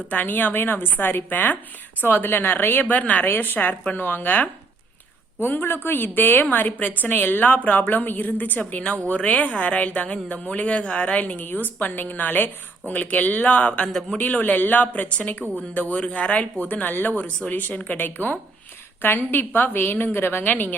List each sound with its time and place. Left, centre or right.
0.1 s a woman's voice: left